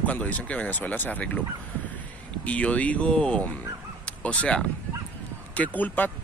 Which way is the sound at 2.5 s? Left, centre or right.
Centre.